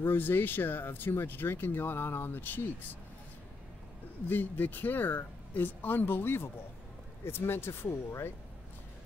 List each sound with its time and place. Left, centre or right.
0.0 s speech: left
4.3 s speech: left